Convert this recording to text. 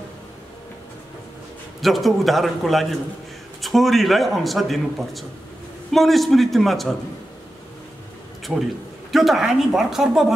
जस्तो उदाहरणको लागि भने छोरीलाई अंश दिनुपर्छ, मनुस्मृतिमा छ नि छोरीलाई। त्यो त हामी भर्खर पो।